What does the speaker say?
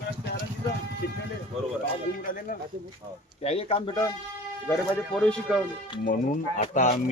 तयार आहे तिथं शिकलेले. बरोबर आहे. गावात घुमून राहिले ना, त्याही काम भेटन, गरिबाचे पोरं शिकवून. म्हणून आता आम्ही.